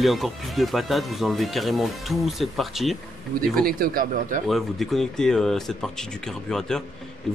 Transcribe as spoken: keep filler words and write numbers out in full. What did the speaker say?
Encore plus de patates, vous enlevez carrément toute cette partie. Vous déconnectez au carburateur. Ouais, vous déconnectez euh, cette partie du carburateur et